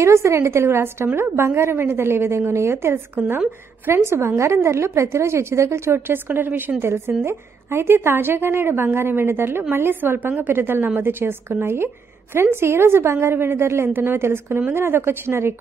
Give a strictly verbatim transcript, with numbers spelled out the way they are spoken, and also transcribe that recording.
ఈరోజు రెండు తెలుగు రాష్ట్రంలో బంగారం వెండి ధరలు ఏ విధంగా ఉన్నాయో తెలుసుకుందాం. ఫ్రెండ్స్, బంగారం ధరలు ప్రతిరోజు హెచ్చుతగ్గులు చోటు చేసుకున్న విషయం తెలిసిందే. అయితే తాజాగా నేడు బంగారం వెండి ధరలు మళ్ళీ స్వల్పంగా పెరుగుదల నమోదు చేసుకున్నాయి. ఫ్రెండ్స్, ఈ రోజు బంగారు వెండి ధరలు ఎంత ఉన్నాయో తెలుసుకునే ముందు నాదొక చిన్న రిక్వెస్ట్.